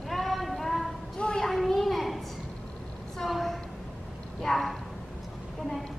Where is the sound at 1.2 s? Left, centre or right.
Centre.